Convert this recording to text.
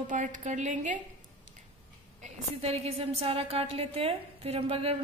Part कर लेंगे। इसी तरीके से हम सारा काट लेते हैं, फिर हम बर्गर।